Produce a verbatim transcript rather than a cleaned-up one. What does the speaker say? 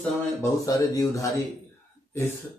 समय बहुत सारे जीवधारी इस।